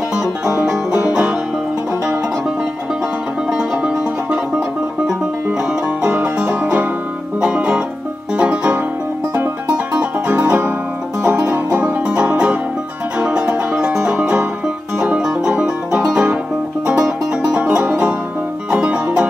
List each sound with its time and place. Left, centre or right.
0.5 s music: centre
3.8 s music: centre
6.1 s music: right
9.9 s music: centre
17.6 s music: centre